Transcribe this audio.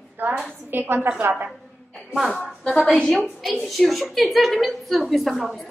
Doar să fie contra plată. Mam, dar tata e jiu? Ei, și eu știu că te de minut cu Instagramul ăsta.